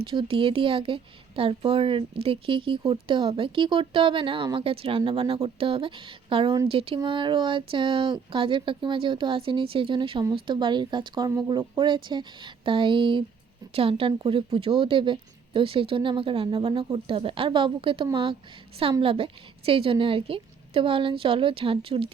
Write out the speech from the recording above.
দিয়ে দিই আগে, তারপর দেখি কি করতে হবে। কি করতে হবে না, আমাকে আজ রান্না বান্না করতে হবে, কারণ জেঠিমারও আজ কাজের কাকিমা যেহেতু আসেনি সেই জন্য সমস্ত বাড়ির কাজকর্মগুলো করেছে, তাই চান টান করে পুজোও দেবে, তো সেই জন্য আমাকে রান্নাবান্না করতে হবে। আর বাবুকে তো মা সামলাবে, সেই জন্য আর কি। তো ভাবলাম চলো ঝাঁট ঝুট।